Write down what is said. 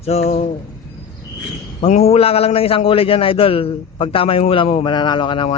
So, manghuhula ka lang ng isang kulay dyan, idol. Pag tama yung hula mo, mananalo ka ng